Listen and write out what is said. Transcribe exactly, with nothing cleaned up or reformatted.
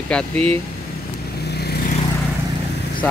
Mendekati.